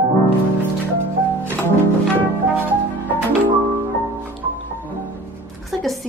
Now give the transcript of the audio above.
Looks like a